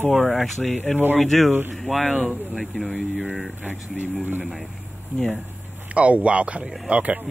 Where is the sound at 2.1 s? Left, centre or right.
Centre.